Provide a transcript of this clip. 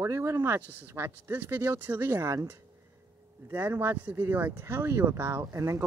Order you want to watch this is watch this video till the end, then watch the video I tell you about, and then go.